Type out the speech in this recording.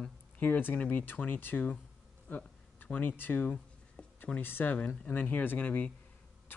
Here it's going to be 22, 22, 27, and then here it's going to be